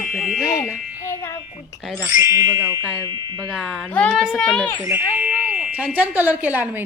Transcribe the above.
घरी राहिला. काय दाखवते हे बघा हो, काय बघा, अन्वयने कसं कलर केलं, छान छान कलर केला अन्वय.